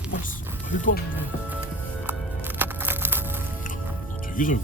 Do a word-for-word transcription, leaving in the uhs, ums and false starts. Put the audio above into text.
어, 말도 안 돼. 나 되게 잘.